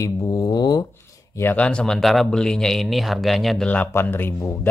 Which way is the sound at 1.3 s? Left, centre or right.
Left.